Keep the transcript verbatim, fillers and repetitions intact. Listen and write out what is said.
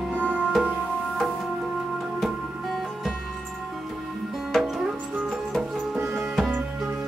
(no speech)